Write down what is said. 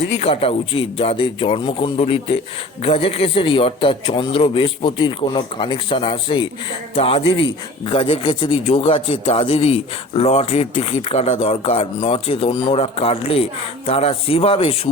কাটা উচিত যাদের জন্মকুণ্ডলিতে গজকেশরী অর্থাৎ চন্দ্র বৃহস্পতির কোনো কানেকশান আসে, তাদেরই গজকেশরী যোগ আছে, তাদেরই লটারির টিকিট কাটা দরকার। নচেত অন্যরা কাটলে তারা সেভাবে।